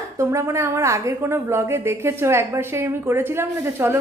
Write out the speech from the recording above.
তোমরা মনে হয় আমার আগের কোনো ব্লগে দেখেছো, একবার সেই আমি করেছিলাম না যে চলো।